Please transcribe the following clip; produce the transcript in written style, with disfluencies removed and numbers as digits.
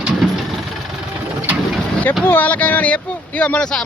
చెప్పు వాళ్ళకైనా చెప్పు. ఇక మన.